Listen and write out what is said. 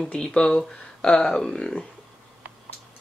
Depot.